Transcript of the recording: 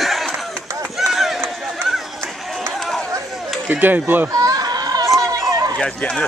Good game, Blue. You guys getting this?